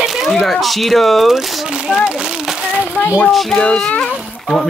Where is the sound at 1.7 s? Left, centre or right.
Right.